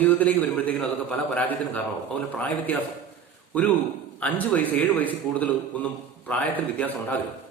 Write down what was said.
ജീവിതത്തിലേക്ക് വരുമ്പോഴത്തേക്കിനും അതൊക്കെ പല പരാജയത്തിനും കാരണമാകും. അതുപോലെ പ്രായവ്യത്യാസം, ഒരു 5 വയസ്സ് 7 വയസ്സ് കൂടുതൽ ഒന്നും പ്രായത്തിൽ വ്യത്യാസം ഉണ്ടാകില്ല.